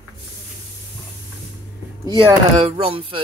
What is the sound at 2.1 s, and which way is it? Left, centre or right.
Speech, right.